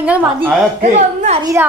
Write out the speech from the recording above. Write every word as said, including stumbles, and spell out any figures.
നിങ്ങൾ മതി. അതൊക്കെ ഒന്നും അറിയില്ല.